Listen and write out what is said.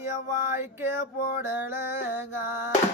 என் வாழ்க்கை போடலங்க.